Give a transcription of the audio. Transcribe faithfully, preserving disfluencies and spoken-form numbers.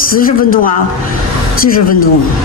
四十分钟啊，几十分钟。